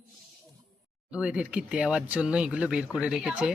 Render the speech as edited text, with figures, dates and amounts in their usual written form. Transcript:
তো এদেরকে দেওয়ার জন্য এগুলো বের করে রেখেছে।